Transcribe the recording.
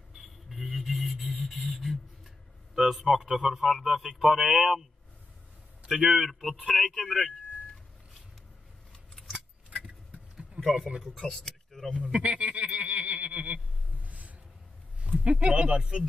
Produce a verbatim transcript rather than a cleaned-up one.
Det smakte forferdelig. Jeg fikk bare én figur på tre Kinderegg. Klarer faen ikke å kaste riktig Drammen. Det er derfor.